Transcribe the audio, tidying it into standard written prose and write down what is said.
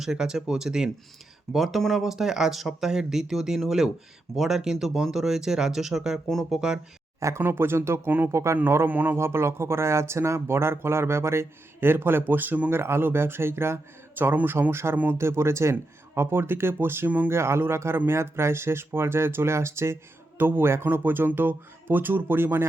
কাছে পৌঁছে দিন। বর্তমান অবস্থায় আজ সপ্তাহের দ্বিতীয় দিন হলেও বর্ডার কিন্তু বন্ধ রয়েছে। রাজ্য সরকার কোনো প্রকার এখনও পর্যন্ত কোনো প্রকার নরম মনোভাব লক্ষ্য করা যাচ্ছে না বর্ডার খোলার ব্যাপারে। এর ফলে পশ্চিমবঙ্গের আলু ব্যবসায়িকরা চরম সমস্যার মধ্যে পড়েছেন। অপরদিকে পশ্চিমবঙ্গে আলু রাখার মেয়াদ প্রায় শেষ পর্যায়ে চলে আসছে, তবু এখনও পর্যন্ত প্রচুর পরিমাণে।